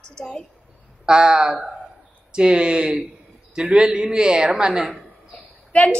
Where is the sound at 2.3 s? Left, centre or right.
Centre.